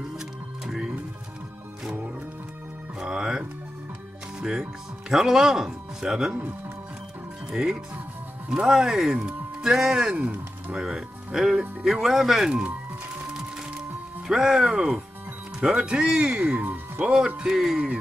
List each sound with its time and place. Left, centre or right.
0.7 s music: centre
3.0 s music: centre
4.4 s speech: centre
7.5 s speech: centre
10.1 s speech: right
13.3 s music: centre
15.6 s speech: centre
17.4 s speech: centre